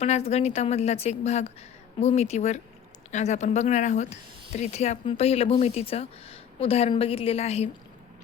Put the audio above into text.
पण आज गणितामधलाच एक भाग भूमितीवर आज आपण बघणार आहोत. तर इथे आपण पहिलं भूमितीचं उदाहरण बघितलेलं आहे.